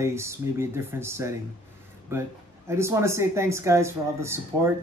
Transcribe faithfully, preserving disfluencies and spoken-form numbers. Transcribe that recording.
Place, maybe a different setting. But I just want to say thanks, guys, for all the support.